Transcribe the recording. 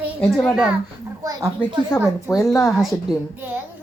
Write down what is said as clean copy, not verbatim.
এই যে ম্যাডাম, আপনি কি খাবেন, কোয়েল না হাঁসের ডিম?